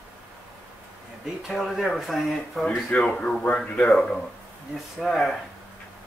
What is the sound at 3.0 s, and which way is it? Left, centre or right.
Speech, centre.